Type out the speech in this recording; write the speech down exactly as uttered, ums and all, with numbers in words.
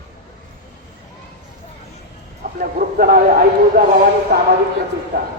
आपल्या ग्रुपचं नाव आहे आई तुळजा भवानी सामाजिक प्रतिष्ठान.